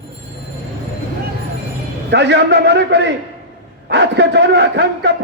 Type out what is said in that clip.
কাজে আমরা মনে করি আজকে জন আকাঙ্ক্ষা।